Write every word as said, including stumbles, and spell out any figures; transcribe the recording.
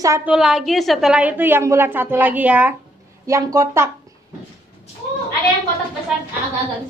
Satu lagi, setelah itu yang bulat satu lagi ya. Yang kotak. Ada yang kotak besar, agak-agak.